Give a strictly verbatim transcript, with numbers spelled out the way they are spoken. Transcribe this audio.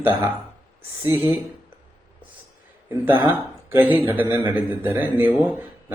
ಇಂತಹ ಸಿಹಿ ಇಂತಹ ಕಹಿ ಘಟನೆ ನಡೆದಿದ್ದರೆ ನೀವು.